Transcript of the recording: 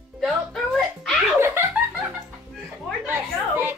Don't throw it. Ow! Where'd that go?